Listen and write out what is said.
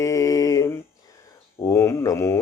ஓம் நமோ.